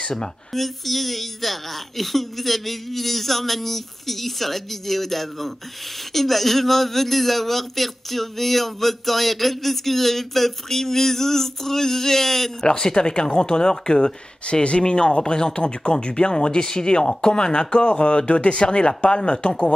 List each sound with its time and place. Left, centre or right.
0.5 s a woman's voice: centre
12.6 s speech: left
14.5 s speech: left